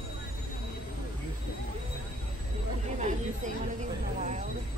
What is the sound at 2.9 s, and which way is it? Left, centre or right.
Speech, right.